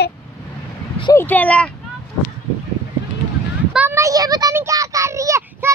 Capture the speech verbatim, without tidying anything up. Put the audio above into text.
सही चला। मम्मा ये पता नहीं क्या कर रही है।